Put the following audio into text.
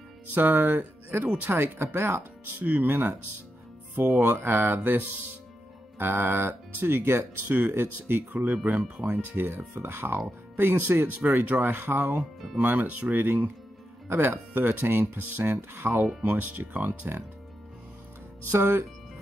So it'll take about 2 minutes for this to get to its equilibrium point here for the hull. But you can see it's very dry hull. At the moment it's reading about 13% hull moisture content. So